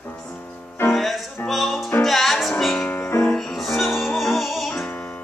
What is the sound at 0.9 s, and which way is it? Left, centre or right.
Music, centre.